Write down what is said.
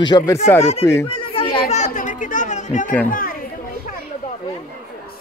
C'è avversario qui? Sì, fatto, perché dopo lo dobbiamo Ok. rifare. Dobbiamo rifarlo dopo.